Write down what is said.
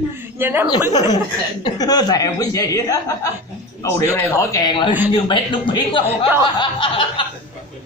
Nhìn em Thèm cái gì á. Ô, điệu này thổi kèn là như bé nước biến không.